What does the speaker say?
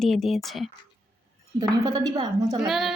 দিয়ে দিয়েছে। ধনিয়া পাতা দিবা, মজা লাগবে।